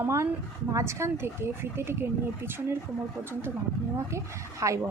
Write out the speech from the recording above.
সমান মাঝখান থেকে ফিতেটিকে নিয়ে পিছনের কোমর পর্যন্ত মাপ নেওয়াকে হাই।